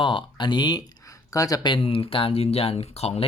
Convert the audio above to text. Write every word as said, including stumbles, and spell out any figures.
อันนี้ก็จะเป็นการยืนยันของ